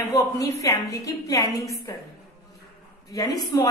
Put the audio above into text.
वो अपनी फैमिली की प्लानिंग्स करें, यानी स्मॉल।